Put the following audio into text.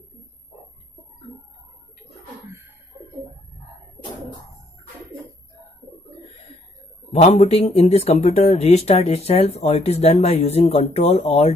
Warm booting in this computer restart itself, or it is done by using Control Alt.